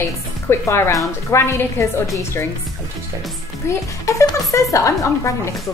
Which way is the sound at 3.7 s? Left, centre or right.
Left.